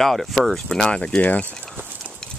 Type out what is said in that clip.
Out at first, but now I think yes.